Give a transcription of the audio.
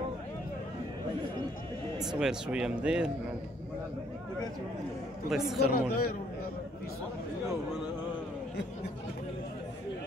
التصوير شوية مدير، الله يسخر مولاي.